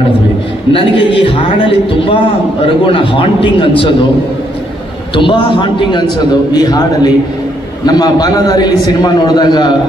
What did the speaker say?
ಮಾಡಿದ್ವಿ. ನನಗೆ ಈ ಹಾಡಲ್ಲಿ ತುಂಬ ರಘುಣ ಹಾಂಟಿಂಗ್ ಅನ್ಸೋದು, ತುಂಬ ಹಾಂಟಿಂಗ್ ಅನ್ಸೋದು ಈ ಹಾಡಲ್ಲಿ. ನಮ್ಮ ಬಾನದಾರಿಲಿ ಸಿನಿಮಾ ನೋಡಿದಾಗ.